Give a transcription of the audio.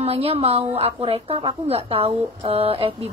Namanya mau aku rekap, aku nggak tahu FB.